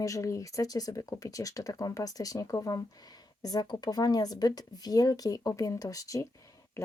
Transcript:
Jeżeli chcecie sobie kupić jeszcze taką pastę śniegową zakupowania zbyt wielkiej objętości,